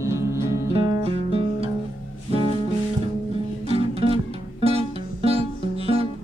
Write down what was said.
(no speech)